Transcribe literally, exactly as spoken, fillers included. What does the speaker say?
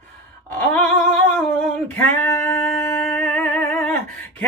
On Calvary.